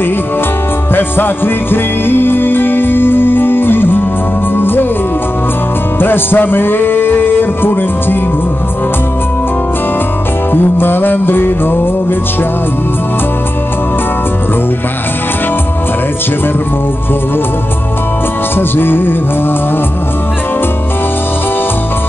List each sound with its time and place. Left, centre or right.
0.9 s music: left
5.9 s music: left
10.5 s music: left
18.6 s music: left